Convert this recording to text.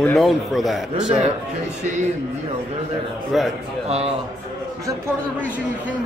We're known for that. They're there, JC, and you know, they're there. Right. Was that part of the reason you came